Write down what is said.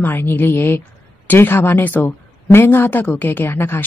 ပါတယ်ညီလေးရဲ့။ဒီခါပါနဲ့ဆိုမင်းငါအသက်ကိုကယ်ခဲ့တာနှစ်ခါ။